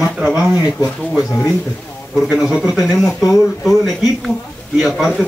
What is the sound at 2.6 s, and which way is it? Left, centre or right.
Speech, centre.